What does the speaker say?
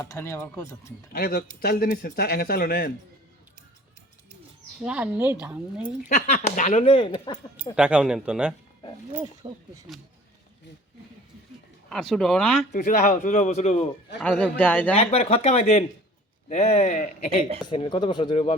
Thani আবার কত? আগে তো চাল দিন, আগে চালু নেন। লাল নেই, ধান নেই। জানো নেন। টাকাও নেন তো না? সব কিছু নেই। আর ছোট না। তুমি শুধু হও, শুধু হবো, শুধু হবো। আর দেয়। একবার খত কামাই দেন। কত বছর ধরে?